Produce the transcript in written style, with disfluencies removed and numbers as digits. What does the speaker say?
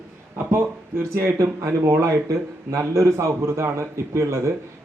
അപ്പോൾ തീർച്ചയായിട്ടും അനുമോളായിട്ട് നല്ലൊരു സൗഹൃദമാണ് ഇപ്പോൾ ഉള്ളത്.